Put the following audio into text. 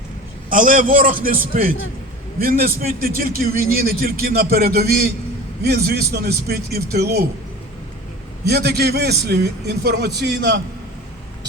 Але ворог не спить. Він не спить не тільки в війні, не тільки на передовій, він, звісно, не спить і в тилу. Є такий вислів: інформаційна.